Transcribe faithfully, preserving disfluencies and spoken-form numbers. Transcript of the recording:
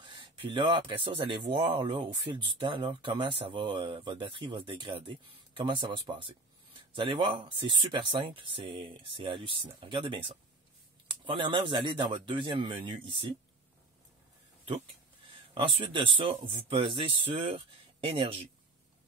Puis là, après ça, vous allez voir là, au fil du temps là, comment ça va, euh, votre batterie va se dégrader, comment ça va se passer. Vous allez voir, c'est super simple, c'est hallucinant. Regardez bien ça. Premièrement, vous allez dans votre deuxième menu ici. Touc. Ensuite de ça, vous pesez sur énergie.